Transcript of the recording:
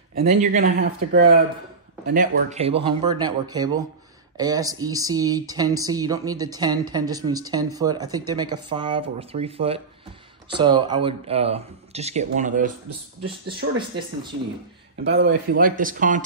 And then you're gonna have to grab a network cable, Humminbird network cable, ASEC 10C. You don't need the 10. 10 just means 10 foot. I think they make a 5 or a 3 foot. So I would just get one of those, just the shortest distance you need. And by the way, if you like this content,